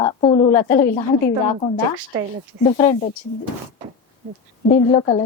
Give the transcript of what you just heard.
పూలు లతలు ఇలాంటివి కాకుండా స్టైల్ వచ్చేసి డిఫరెంట్ వచ్చింది. దీంట్లో కలర్.